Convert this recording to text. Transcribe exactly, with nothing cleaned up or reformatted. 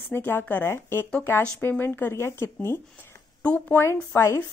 इसने क्या करा है, एक तो कैश पेमेंट करी है कितनी, two point five.